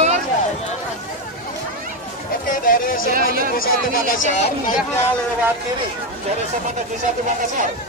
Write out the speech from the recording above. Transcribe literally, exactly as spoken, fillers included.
Oke, dari S M A Negeri satu Makassar, naiknya lewat kiri. Dari S M A Negeri satu Makassar.